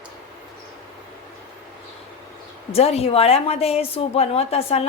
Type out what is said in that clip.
जर हिवाळ्यामध्ये हे सूप बनवत असाल ना.